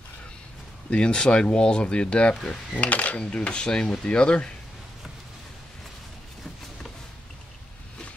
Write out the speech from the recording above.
the inside walls of the adapter. And we're just going to do the same with the other.